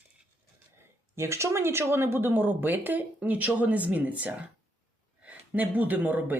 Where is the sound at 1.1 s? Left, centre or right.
Right.